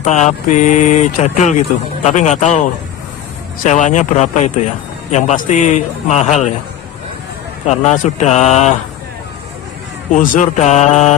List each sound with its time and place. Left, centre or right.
0.0 s speech: left
3.6 s speech: left
7.8 s speech: left
10.1 s speech: left